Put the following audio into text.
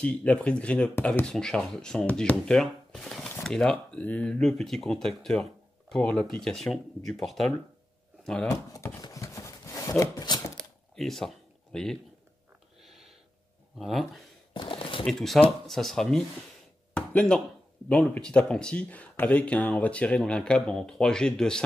Ici, la prise GreenUp avec son disjoncteur. Et là, le petit contacteur pour l'application du portable. Voilà. Hop. Et ça, vous voyez. Voilà. Et tout ça, ça sera mis là-dedans, dans le petit appentis, avec on va tirer donc un câble en 3G 2.5.